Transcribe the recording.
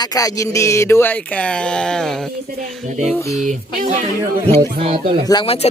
ค่ะ ยินดีด้วยค่ะ แสดงดี เข้าท่าตัวละ รางวัล